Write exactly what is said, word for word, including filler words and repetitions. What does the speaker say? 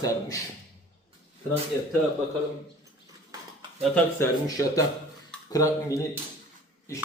Sermiş. Krank yatağa bakalım. Yatak sermiş yatak. Krank mili.